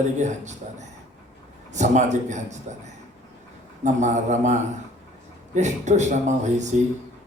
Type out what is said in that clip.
ಹಂಚ್ತಾನೆ, ಸಮಾಜಕ್ಕೆ ಹಂಚ್ತಾನೆ. ನಮ್ಮ ರಮಾ ಎಷ್ಟು ಶ್ರಮ ವಹಿಸಿ.